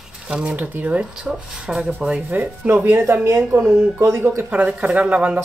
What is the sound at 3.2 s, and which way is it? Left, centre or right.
Speech, right.